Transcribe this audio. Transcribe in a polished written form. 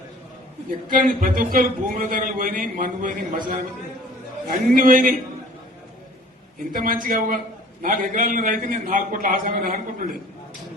ఎక్కడి ప్రతి ఒక్కరు భూముల ధరలు పోయినాయి, మన్ను పోయినాయి, మసాలా అన్ని పోయినాయి. ఎంత మంచిగా 4 ఎకరాల రైతు నేను 4 కోట్ల ఆసామి అనుకుంటుండే.